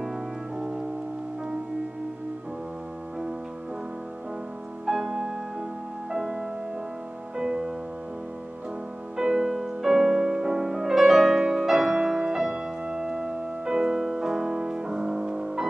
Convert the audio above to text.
(no speech)